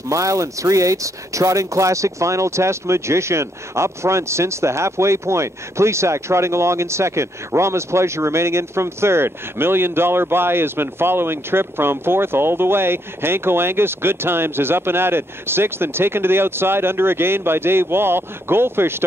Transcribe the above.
Mile and 3/8 Trotting Classic Final Test Magician up front since the halfway point. Plesac trotting along in second. Rama's Pleasure remaining in from third. Million Dollar Buy has been following Trip from fourth all the way. Hanko Angus, Good Times is up and at it. Sixth and taken to the outside under a gain by Dave Wall. Goldfish.